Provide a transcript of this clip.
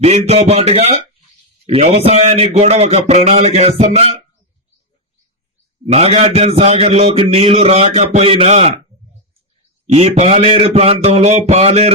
దీంతో పాటుగా వ్యవసాయానికి కూడా ఒక ప్రణాళిక వేస్తున్నా. నాగార్జున సాగర్ లోకి నీళ్లు రాకపోయినా ఈ పాలేరు ప్రాంతంలో పాలేరు